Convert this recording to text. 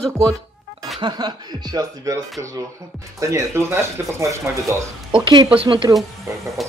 За код? Сейчас тебе расскажу. Да нет, ты узнаешь, если посмотришь мой видос. Окей, посмотрю. Только.